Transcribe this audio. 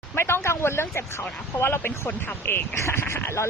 ไม่ต้องกังวลเรื่องเจ็บเข่านะ เพราะว่าเราเป็นคนทำเอง เรา